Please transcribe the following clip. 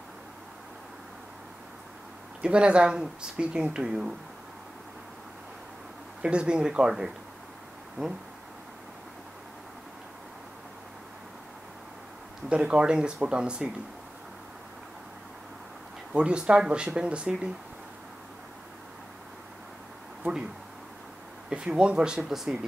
Even as I am speaking to you, it is being recorded. The recording is put on a CD. Would you start worshipping the CD? Would you? If you won't worship the CD,